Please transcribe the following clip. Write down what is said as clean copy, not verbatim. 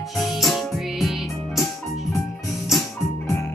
Bridge.